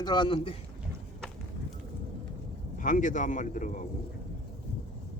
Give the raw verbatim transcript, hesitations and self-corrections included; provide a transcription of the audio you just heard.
들어갔는데 반개도 한 마리 들어가고.